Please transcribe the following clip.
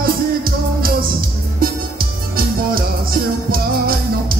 Case com você, embora seu pai não.